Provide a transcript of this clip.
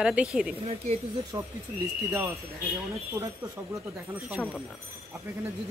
দেখিয়ে দিন। এখানে কি A to Z সব কিছু লিস্টই দেওয়া আছে। দেখা যায় অনেক প্রোডাক্ট তো সবগুলো তো দেখানো সম্ভব না। আপনি এখানে যদি